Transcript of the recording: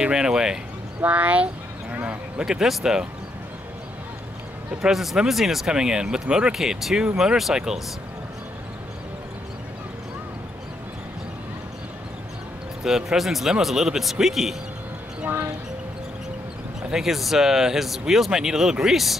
He ran away. Why? I don't know. Look at this though. The president's limousine is coming in with motorcade, two motorcycles. The president's limo is a little bit squeaky. Why? I think his wheels might need a little grease.